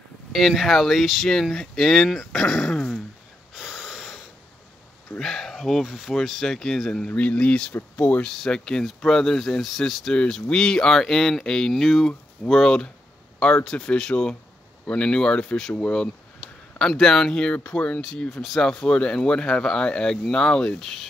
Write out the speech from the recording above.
Inhalation in. Hold for 4 seconds and release for 4 seconds. Brothers and sisters, we are in a new world, artificial. We're in a new artificial world. I'm down here reporting to you from South Florida, and what have I acknowledged?